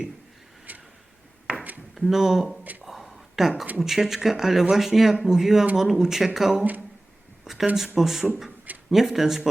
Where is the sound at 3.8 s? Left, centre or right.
Centre.